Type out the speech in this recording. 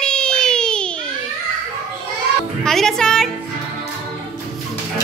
Adira start.